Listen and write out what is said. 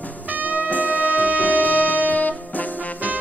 (no speech)